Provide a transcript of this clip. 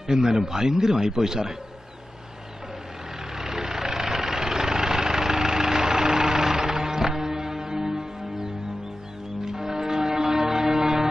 എന്നാലും ഭയങ്കരമായി പോയി സാറേ.